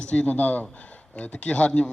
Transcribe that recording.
Постійно на такі гарні.